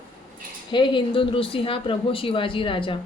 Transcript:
हे हिंदू नृसिंहा प्रभो शिवाजी राजा.